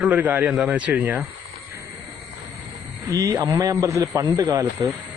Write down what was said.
ഉള്ളൊരു കാര്യം എന്താണെന്ന് വെച്ച് കഴിഞ്ഞാൽ, ഈ അമ്മയമ്പലത്തിൽ പണ്ട് കാലത്ത്